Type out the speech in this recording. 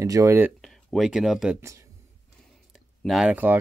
Enjoyed it. Waking up at 9 o'clock.